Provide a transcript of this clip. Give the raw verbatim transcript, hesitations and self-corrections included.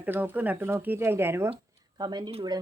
നട്ട് നോക്ക്. നട്ട് നോക്കിയിട്ട് അതിന്റെ അനുഭവം കമൻറ്റിലൂടെ.